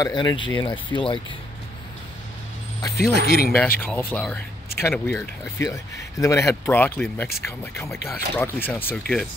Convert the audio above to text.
Energy, and I feel like eating mashed cauliflower. It's kind of weird. And then when I had broccoli in Mexico, I'm like, oh my gosh, broccoli sounds so good.